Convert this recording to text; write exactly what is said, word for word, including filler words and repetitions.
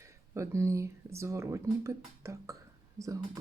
Одні зворотні петлі. Так, загубила.